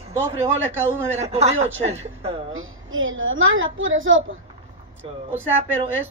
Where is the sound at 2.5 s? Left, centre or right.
Right.